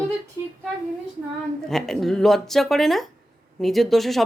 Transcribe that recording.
ঠিকঠাক জিনিস না আনতে হ্যাঁ, লজ্জা করে না নিজের দোষে সব।